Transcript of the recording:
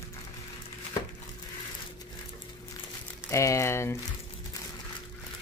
And